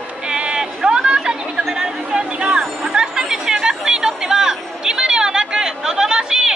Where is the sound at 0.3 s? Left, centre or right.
Right.